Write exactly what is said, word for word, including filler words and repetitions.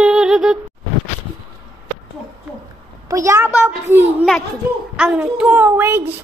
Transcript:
Pajama nothing. I'm gonna throw away this.